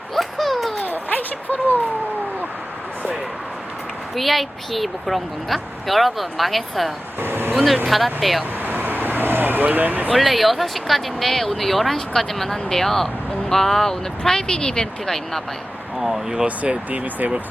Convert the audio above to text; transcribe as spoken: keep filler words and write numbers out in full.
우후, 팔십 퍼센트. VIP 뭐 그런 건가? 여러분, 망했어요. 문을 닫았대요. 어, 원래는 원래 여섯 시까지인데 오늘 열한 시까지만 한대요. 뭔가 오늘 private 이벤트가 있나 봐요. 어, 이거 세, Demon Saber.